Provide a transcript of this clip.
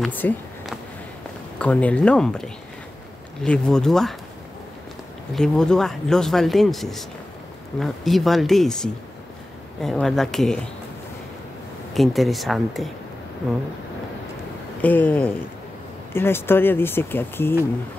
Con el nombre Les Vaudois, Les Vaudois, los valdenses, ¿no? I Valdesi. Guarda qué interesante, ¿no? La historia dice que aquí